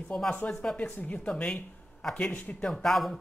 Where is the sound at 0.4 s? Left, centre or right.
Left.